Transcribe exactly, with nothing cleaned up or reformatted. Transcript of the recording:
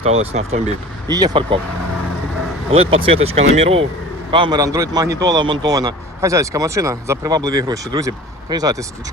Ставилась на автомобіль. І є фаркоп. L E D підсвіточка номеров, камера, Android магнітола вмонтована. Хазяйська машина за привабливі гроші. Друзі, приїжджайте.